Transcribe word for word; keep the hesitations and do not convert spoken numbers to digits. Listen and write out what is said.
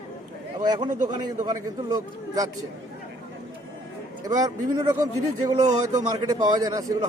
এবং এখনও দোকানে দোকানে কিন্তু লোক যাচ্ছে। এবার বিভিন্ন রকম জিনিস যেগুলো হয়তো মার্কেটে পাওয়া যায় না, সেগুলো।